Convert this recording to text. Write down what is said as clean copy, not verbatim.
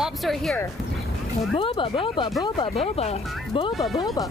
Lobster here. Boba, boba, boba, boba, boba, boba.